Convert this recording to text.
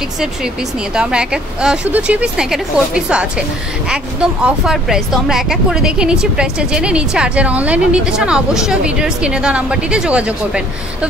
Three piece নিয়ে। তো আমরা এক এক, শুধু থ্রি পিস না, এখানে ফোর পিসও আছে, একদম অফার প্রাইস। তো আমরা এক এক করে দেখে নিচ্ছি, প্রাইসটা জেনে নিচ্ছি। আর যারা অনলাইনে নিতে চান অবশ্যই ভিডিওর স্ক্রিনে দেওয়া নাম্বারটিতে যোগাযোগ করবেন। তো।